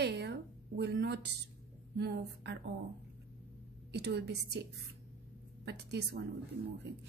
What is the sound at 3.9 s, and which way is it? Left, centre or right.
Speech, right.